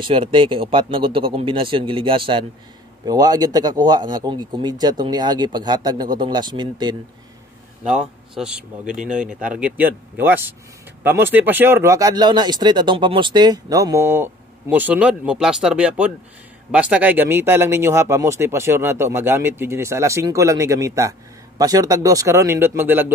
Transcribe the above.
Swerte kay upat na gud to ka kombinasyon giligasan. Pero wa gyud ta kakuha ang akong gikomedya tong niagi paghatag na ko tong last mintin. No? Sus, mo gyud dinoy ni target yun. Gawas. Pamuste pa sure, duha ka adlaw na straight atong pamuste, no? Mo musunod, mo plaster biya pod. Basta kay gamita lang ninyo ha, pamuste pa sure na to, magamit gyud ni sa alas 5 lang ni gamita. Pa sure tag dos karon, nindot magdalag.